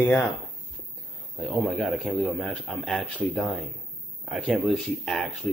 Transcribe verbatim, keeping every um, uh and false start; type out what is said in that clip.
Out. Like, oh my God, I can't believe I'm actually, I'm actually dying. I can't believe she actually